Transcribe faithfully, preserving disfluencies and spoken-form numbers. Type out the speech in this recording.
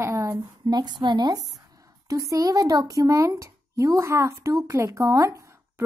Next one is, to save a document you have to click on.